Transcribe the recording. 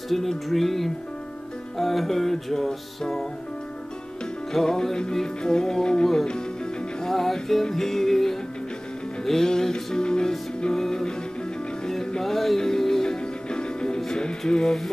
In a dream, I heard your song calling me forward. I can hear lyrics you whisper in my ear, the center of